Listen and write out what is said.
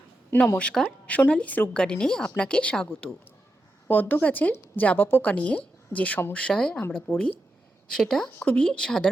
নমস্কার, সোনালী রূপ গার্ডেনে আপনাকে স্বাগত। পদ্ম গাছের জাবা পোকা নিয়ে যে সমস্যায় আমরা পড়ি সেটা খুবই সাধারণ।